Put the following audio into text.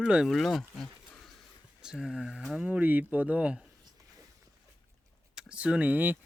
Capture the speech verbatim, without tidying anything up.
물러요, 물러. 어. 자, 아무리 이뻐도 순이.